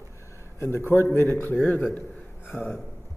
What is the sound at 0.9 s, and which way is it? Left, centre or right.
A man's voice, left.